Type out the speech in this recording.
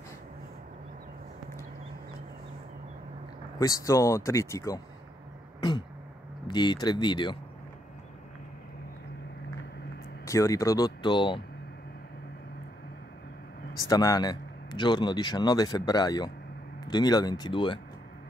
Questo trittico di tre video che ho riprodotto stamane, giorno 19 febbraio 2022,